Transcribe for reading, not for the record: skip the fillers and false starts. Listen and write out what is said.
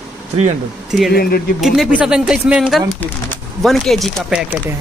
300। 300 की। कितने पीस आते हैं अंकल इसमें? अंकल 1 kg का पैकेट है।